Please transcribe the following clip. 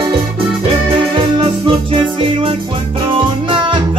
Me pierdo en las noches y no encuentro nada.